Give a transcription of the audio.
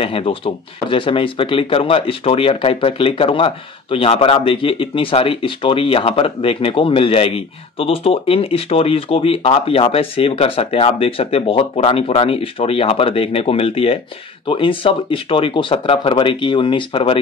हैं दोस्तों। और जैसे मैं इस पर क्लिक करूंगा, स्टोरी आर्काइव पर क्लिक करूंगा, तो यहाँ पर आप देखिए इतनी सारी स्टोरी यहाँ पर देखने को मिल जाएगी। तो दोस्तों इन स्टोरीज को भी आप यहाँ पे सेव कर सकते हैं। आप देख सकते हैं बहुत पुरानी पुरानी स्टोरी यहाँ पर देखने को मिलती है। तो इन सब स्टोरी को 17 फरवरी की, 19 फरवरी।